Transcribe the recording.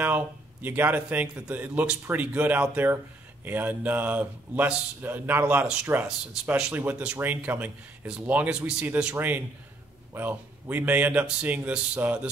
Now, you got to think that it looks pretty good out there and not a lot of stress, especially with this rain coming. As long as we see this rain, well, we may end up seeing this.